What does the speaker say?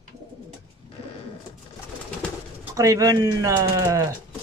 تقريبا.